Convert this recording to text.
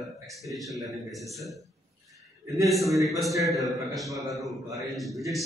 Experiential learning basis, sir. In this, we requested Prakash Garu to arrange visits.